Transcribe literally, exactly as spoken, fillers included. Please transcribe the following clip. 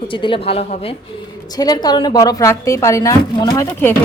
কুচি দিলে ভালো হবে। ছেলের কারণে বরফ রাখতেই পারি না, মনে হয় তো খেয়ে।